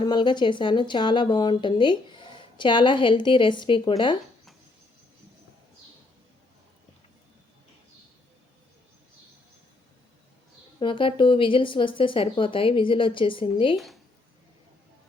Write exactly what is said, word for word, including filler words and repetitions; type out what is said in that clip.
నార్మల్గా చేశాను, చాలా బాగుంటుంది, చాలా హెల్తీ రెసిపీ కూడా. ఒక టూ విజిల్స్ వస్తే సరిపోతాయి. విజిల్ వచ్చేసింది.